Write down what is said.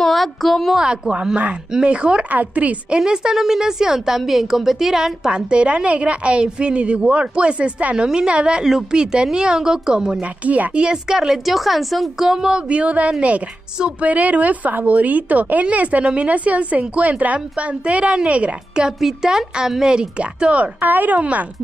Momoa como Aquaman. Mejor actriz. En esta nominación también competirán Pantera Negra e Infinity War, pues está nominada Lupita Nyong'o como Nakia y Scarlett Johansson como Viuda Negra. Superhéroe favorito. En esta nominación se encuentran Pantera Negra, Capitán América, Thor, Iron Man,